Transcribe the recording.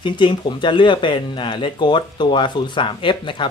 จริงๆ ผมจะเลือกเป็นRed Ghost ตัว 03F นะครับ